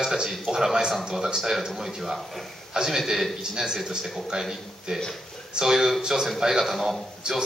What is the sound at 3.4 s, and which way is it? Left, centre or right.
A man's voice, centre.